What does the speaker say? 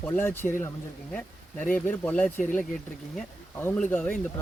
பொள்ளாச்சி ஏரியாவில் அமைஞ்சிருக்குங்க. நிறைய பேர் பொள்ளாச்சி ஏரியாவில் கேட்டிருக்கீங்க. அவங்களுக்காகவே இந்த